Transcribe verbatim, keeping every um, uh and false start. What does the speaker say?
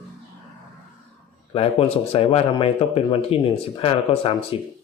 หลายคนสงสัยว่าทำไมต้องเป็นวันที่ หนึ่ง สิบห้า แล้วก็ สามสิบ